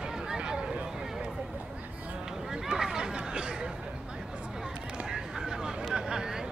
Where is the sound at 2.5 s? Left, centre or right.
Centre.